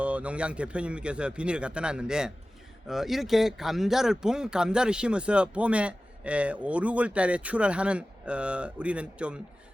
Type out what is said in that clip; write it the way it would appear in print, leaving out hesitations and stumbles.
농장 대표님께서 비닐을 갖다 놨는데 이렇게 감자를, 봄 감자를 심어서 봄에 5, 6월 달에 출하하는 우리는 좀